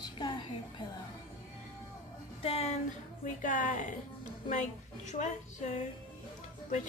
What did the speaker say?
She got her pillow. Then we got my dresser, which